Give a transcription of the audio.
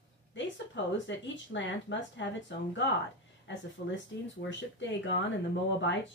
They supposed that each land must have its own god, as the Philistines worshipped Dagon and the Moabites